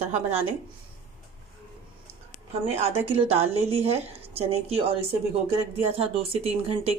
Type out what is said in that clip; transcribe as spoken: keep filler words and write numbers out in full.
तरह बना लें। हमने आधा किलो दाल ले ली है चने की और इसे भिगो के रख दिया था दो से तीन घंटे।